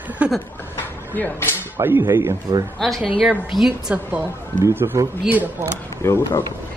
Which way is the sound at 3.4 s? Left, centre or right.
Centre.